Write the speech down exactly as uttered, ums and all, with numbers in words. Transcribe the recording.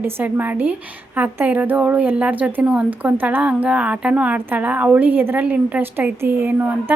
Decide ಮಾಡಿ ಹಾಕ್ತಾ ಇರೋದು. ಅವಳು ಎಲ್ಲರ ಜೊತೆನೂ ಹೊಂದ್ಕೊತಾಳೆ, ಹಂಗೆ ಆಟನೂ ಆಡ್ತಾಳೆ. ಅವಳಿಗೆ ಎದ್ರಲ್ಲಿ ಇಂಟ್ರೆಸ್ಟ್ ಐತಿ ಏನು ಅಂತ.